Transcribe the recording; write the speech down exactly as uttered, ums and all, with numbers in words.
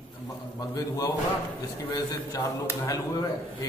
मतभेद हुआ होगा, जिसकी वजह से चार लोग घायल हुए हैं।